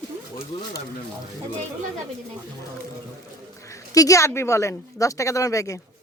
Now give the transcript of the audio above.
কি কি আনবি বলেন 10 টাকা তোমার ব্যাগে।